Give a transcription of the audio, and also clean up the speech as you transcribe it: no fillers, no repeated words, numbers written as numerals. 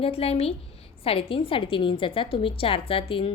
घेतला आहे मी 3.5 3.5 इंचाचा. तुम्ही 4चा 3.